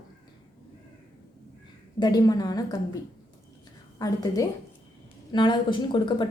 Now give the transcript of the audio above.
தடிமனான கம்பி. அடுத்தது நாலாவது கொஷின், கொடுக்கப்பட்ட.